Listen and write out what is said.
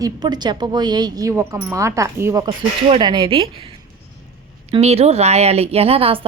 ఇప్పుడు చెప్పబోయే ఈ ఒక మాట, ఈ ఒక స్విచ్ వర్డ్ అనేది మీరు రాయాలి. ఎలా రాస్తారు?